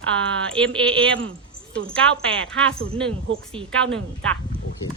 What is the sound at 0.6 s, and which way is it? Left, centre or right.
Speech, centre.